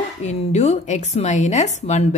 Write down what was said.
Into x minus 1 by.